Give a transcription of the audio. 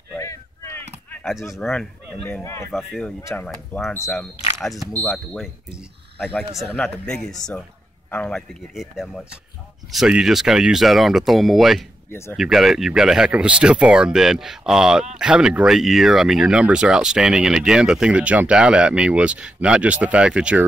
Like, I just run, and then if I feel you're trying to like blindside me, I just move out the way because, like you said, I'm not the biggest, so I don't like to get hit that much. So you just kind of use that arm to throw them away? Yes, sir. You've got a heck of a stiff arm then. Having a great year. I mean, your numbers are outstanding. And again, the thing that jumped out at me was not just the fact that you're